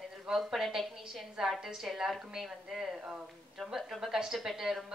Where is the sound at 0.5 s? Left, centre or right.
Centre.